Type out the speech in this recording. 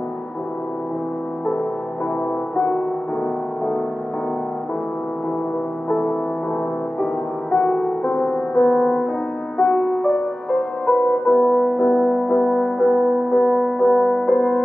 (no speech)